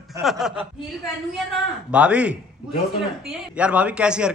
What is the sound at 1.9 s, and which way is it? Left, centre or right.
A man's voice, centre.